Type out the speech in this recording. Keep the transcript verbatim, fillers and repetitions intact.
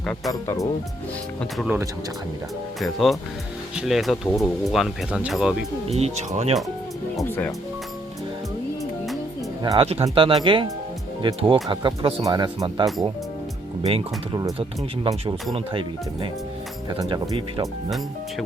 각각 따로따로 컨트롤러를 장착합니다. 그래서 실내에서 도어로 오고 가는 배선 작업이 전혀 없어요. 그냥 아주 간단하게 이제 도어 각각 플러스 마이너스만 따고 메인 컨트롤러에서 통신 방식으로 쏘는 타입이기 때문에 배선 작업이 필요 없는 최고.